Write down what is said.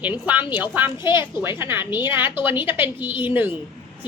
เห็นความเหนียวความเท่สวยขนาดนี้นะคะตัวนี้จะเป็น PE 1